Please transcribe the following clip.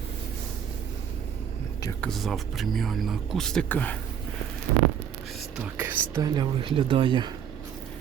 Як я казав, преміальна акустика. Ось так стеля виглядає.